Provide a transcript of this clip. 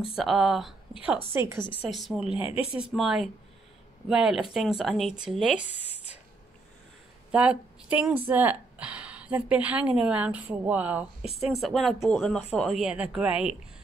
That are, you can't see because it's so small in here. This is my rail of things that I need to list. They're things that they've been hanging around for a while. It's things that when I bought them I thought, oh yeah, they're great.